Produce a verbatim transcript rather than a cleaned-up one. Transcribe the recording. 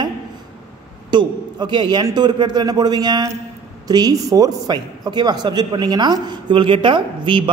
Two. Okay, N two இருக்கிற இடத்துல என்ன போடுவீங்க? Three four five. ஓகேவா? சப்ஸ்டிட்யூட் பண்ணீங்கன்னா you will get a V.